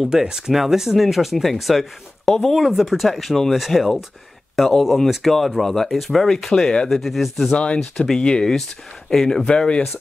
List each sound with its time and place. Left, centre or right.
0.0 s speech: centre
6.9 s speech: centre
7.5 s speech: left
9.6 s speech: left